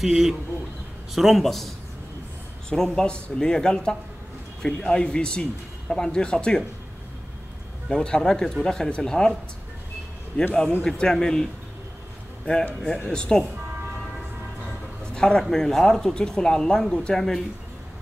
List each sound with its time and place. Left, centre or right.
0.0 s speech: centre
2.7 s speech: centre
7.9 s speech: centre
10.8 s speech: centre
12.5 s a man's voice: left
15.1 s speech: centre